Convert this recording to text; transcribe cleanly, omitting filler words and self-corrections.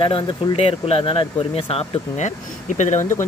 ஆடு வந்து full day இருக்குல்ல, அதனால அது பொறுமையாக சாப்பிட்டுக்குங்க. இப்போ இதில் வந்து கொஞ்சம்.